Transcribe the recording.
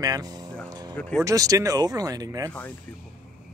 Man. Yeah, good people. We're just into overlanding, man. Kind people.